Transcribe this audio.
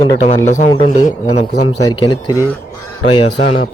ഉണ്ട് കേട്ടോ, നല്ല സൗണ്ട് ഉണ്ട്. നമുക്ക് സംസാരിക്കാൻ ഇത്തിരി പ്രയാസമാണ്.